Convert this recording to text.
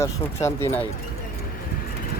সুখ শান্তি নাই।